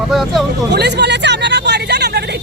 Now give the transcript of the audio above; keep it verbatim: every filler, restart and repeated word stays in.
Police বলেছে আপনারা বাড়ি যান, আপনারা।